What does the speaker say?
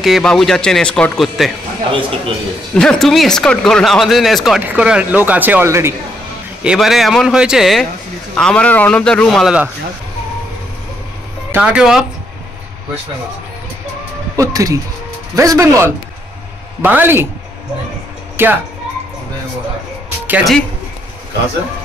কে বাবু যাচ্ছেন এসকর্ট করতে? না, তুমি এসকর্ট করো না, আমাদের এসকর্ট করার লোক আছে অলরেডি। এবারে এমন হয়েছে আমার আর অর্ণবদার রুম আলাদা। कहाँ के हो आप? वेस्ट बंगाल। उत्तरी वेस्ट बंगाल। बांगाली क्या क्या जी? कहाँ से?